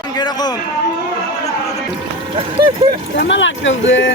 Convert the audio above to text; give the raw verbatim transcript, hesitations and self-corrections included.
কিরকম? কেমন লাগতেছে?